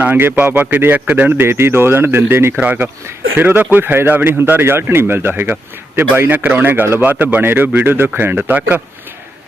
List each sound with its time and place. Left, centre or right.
0.0 s speech: right
1.4 s a man's voice: right
2.6 s a man's voice: right